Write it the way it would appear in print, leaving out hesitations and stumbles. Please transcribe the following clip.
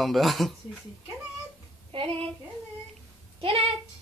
Sì. Kenneth! Kenneth! Kenneth! Kenneth!